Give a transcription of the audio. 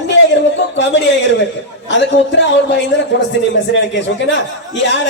Funny ಆಗಿರ್ಬೇಕು, comedy ಆಗಿರ್ಬೇಕು. ಅದಕ್ಕೆ ಉತ್ತರ ಅವ್ರ ಬಾಯಿಂದ ಕೊಡಿಸ್ತೀನಿ ನಿಮ್ಮ ಹೆಸರು ಹೇಳಕ್ಕೆ, ಓಕೆನಾ? ಈ ಹಾಡು.